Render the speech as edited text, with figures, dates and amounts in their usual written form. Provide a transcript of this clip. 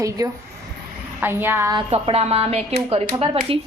થઈ ગયો. અહીંયા કપડામાં મેં કેવું કર્યું ખબર? પછી?